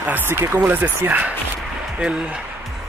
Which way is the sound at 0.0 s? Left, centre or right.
Right.